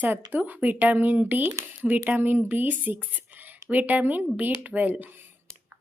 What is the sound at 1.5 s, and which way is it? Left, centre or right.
Speech, right.